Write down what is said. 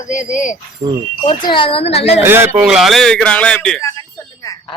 அது ஒரிஜினல், அது வந்து நல்லது. ஐயா, இப்ப உங்களை அலைய வைக்கிறாங்களா எப்படி? சொல்லுங்க.